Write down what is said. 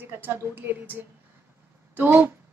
कच्चा दूध ले लीजिए। तो।